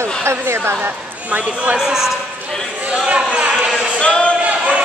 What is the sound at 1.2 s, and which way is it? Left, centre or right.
Speech, right.